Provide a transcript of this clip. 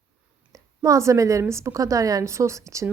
Malzemelerimiz bu kadar, yani sos için.